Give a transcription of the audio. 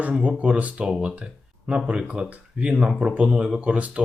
Використовувати. Наприклад, він нам пропонує використовувати.